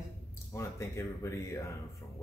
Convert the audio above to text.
I want to thank everybody from